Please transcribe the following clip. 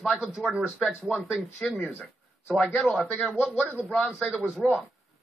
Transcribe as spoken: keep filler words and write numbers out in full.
Michael Jordan respects one thing, chin music. So I get all that thing. And what, what did LeBron say that was wrong?